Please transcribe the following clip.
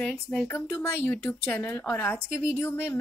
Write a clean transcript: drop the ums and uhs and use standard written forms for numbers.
Friends, welcome to my YouTube channel. और आज के वीडियो में।